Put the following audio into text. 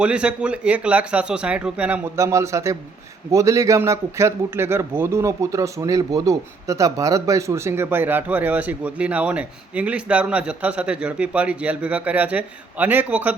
પોલીસે કુલ 1,00,760 રૂપિયાના મુદ્દામાલ સાથે ગોદલી ગામના કુખ્યાત બુટલેગર ભોદુનો પુત્ર સુનિલ ભોદુ તથા ભારતભાઈ સુરસિંહભાઈ રાઠવા રહેવાસી ગોદલીનાઓને ઇંગ્લિશ દારૂના જથ્થા સાથે ઝડપી પાડી જેલ ભેગા કર્યા છે. અનેક વખત.